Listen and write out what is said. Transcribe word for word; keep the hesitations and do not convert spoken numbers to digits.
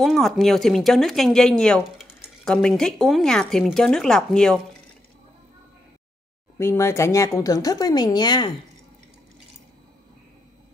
Uống ngọt nhiều thì mình cho nước chanh dây nhiều, còn mình thích uống nhạt thì mình cho nước lọc nhiều. Mình mời cả nhà cùng thưởng thức với mình nha.